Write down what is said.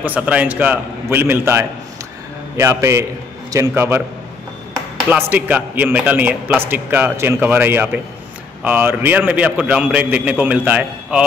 आपको 17 इंच का व्हील मिलता है। यहाँ पे chain cover plastic का, ये मेटल नहीं है, प्लास्टिक का चेन कवर है यहाँ पे। और रियर में भी आपको ड्रम ब्रेक देखने को मिलता है। और।